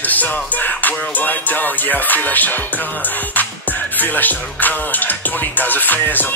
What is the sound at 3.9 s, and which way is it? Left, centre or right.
Music, left.